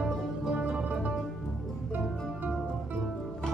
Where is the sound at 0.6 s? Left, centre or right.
Right.